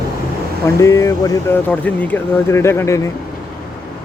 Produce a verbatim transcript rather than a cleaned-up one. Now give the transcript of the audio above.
വണ്ടി കുറച്ച് തുടച്ച് നീക്കി തുടച്ച് റെഡിയാക്കേണ്ടി.